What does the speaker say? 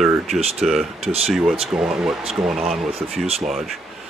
Just to see what's going on with the fuselage.